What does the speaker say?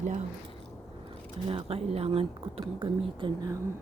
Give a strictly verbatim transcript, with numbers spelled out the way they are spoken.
Ilaw. Kaya kailangan ko itong gamitan ng.